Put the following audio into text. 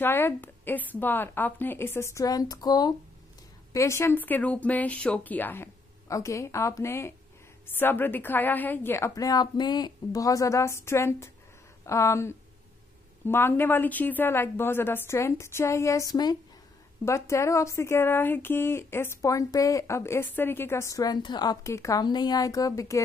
शायद इस बार आपने इस स्ट्रेंथ को पेशेंस के रूप में शो किया है। ओके, आपने सब्र दिखाया है, ये अपने आप में बहुत ज्यादा स्ट्रेंथ मांगने वाली चीज है, लाइक बहुत ज्यादा स्ट्रेंथ चाहिए इसमें। बट टैरो आपसे कह रहा है कि इस पॉइंट पे अब इस तरीके का स्ट्रेंथ आपके काम नहीं आएगा, because